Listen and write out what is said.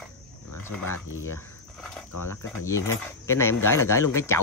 Mã số 3 thì co lắc rất là duyên ha. Cái này em gửi là gửi luôn cái chậu.